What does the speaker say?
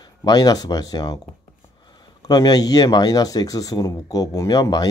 마이너스 발생하고, 그러면 2의 마이너스 x승으로 묶어보면.